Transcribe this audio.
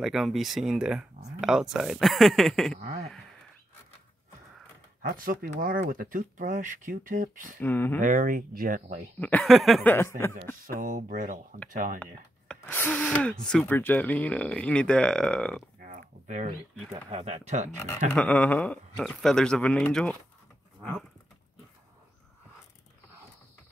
Like I'm gonna be seeing the outside. All right. Hot soapy water with a toothbrush, Q-tips. Very gently. These things are so brittle, I'm telling you. Super gently, you know. You need that. Yeah, very. You gotta have that touch, man. Uh-huh. Feathers of an angel. Well.